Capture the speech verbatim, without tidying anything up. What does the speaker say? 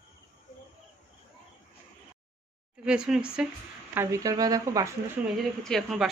পেয়েছো নিশ্চয়ই। আর বিকালবেলা দেখো বাসন টাসন মেজে রেখেছি, এখন বাসন।